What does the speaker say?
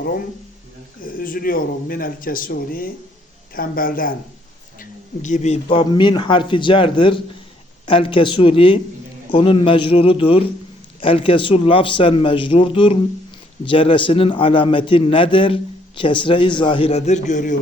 Üzülüyorum minel kesuli, tembelden gibi. Min harfi cerdir. El kesuli onun mecrurudur. El kesul lafzen mecrurdur. Cerresinin alameti nedir? Kesre-i zahiredir görüyoruz.